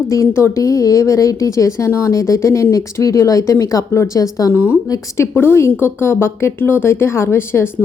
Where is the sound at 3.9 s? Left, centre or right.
Left.